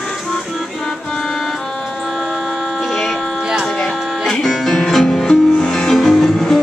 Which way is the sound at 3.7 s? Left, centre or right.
Centre.